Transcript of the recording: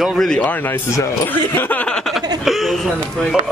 Y'all really are nice as hell.